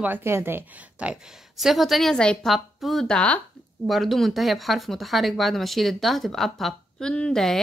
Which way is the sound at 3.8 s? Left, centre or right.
Centre.